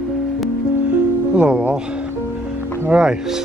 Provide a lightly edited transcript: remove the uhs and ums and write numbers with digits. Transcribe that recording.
Hello all. Alright,